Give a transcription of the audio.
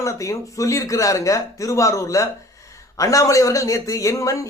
காரணத்தையும் சொல்லியிருக்கிறாருங்க. திருவாரூர்ல அண்ணாமலை அவர்கள் நேற்று என் மண்